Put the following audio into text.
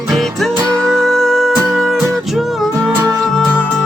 기다려줘.